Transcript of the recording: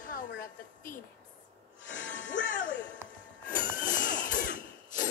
Power of the Phoenix. Rally!